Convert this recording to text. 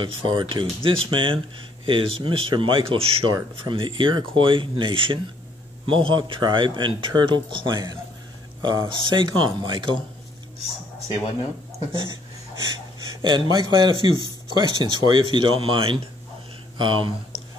Look forward to. This man is Mr. Michael Short from the Iroquois Nation, Mohawk Tribe, and Turtle Clan. Say gone, Michael. Say what now? And Michael, I had a few questions for you, if you don't mind.